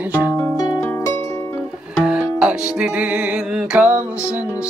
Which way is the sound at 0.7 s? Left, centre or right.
Left.